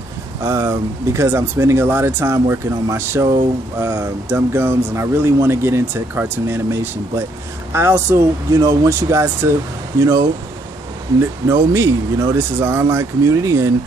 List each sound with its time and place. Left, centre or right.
0.4 s speech: right